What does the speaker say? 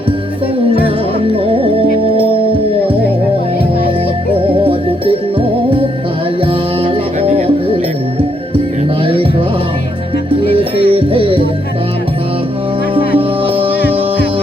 ทรงงามโน ก็จุติโนกายาละออ ในครา ฤาษีเทพตามตา